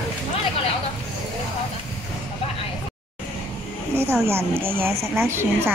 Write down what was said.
呢度人嘅嘢食呢，選擇。